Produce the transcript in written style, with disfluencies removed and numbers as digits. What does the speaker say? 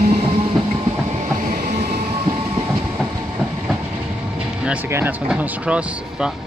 And that's again, that's gone Tunstall Cross, but